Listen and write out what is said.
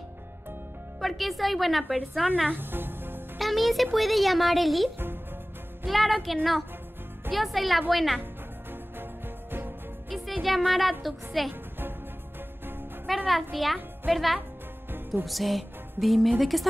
Porque soy buena persona. ¿También se puede llamar Elif? Claro que no. Yo soy la buena. Y se llamará Tuxé. ¿Verdad, tía? ¿Verdad? Tuxé, dime, ¿de qué está